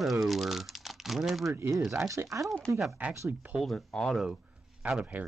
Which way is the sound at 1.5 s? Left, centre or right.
Right.